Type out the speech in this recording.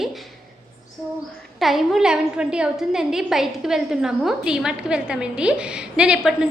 So time 11:20 అవుతుందండి. బయటికి వెళ్తున్నాము, డీమార్ట్కి వెళ్తామండి. నేను ఎప్పటి